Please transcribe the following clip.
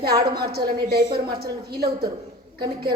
Pad మార్చాలని, diaper మార్చాలని feel అవుతారు. కానీ.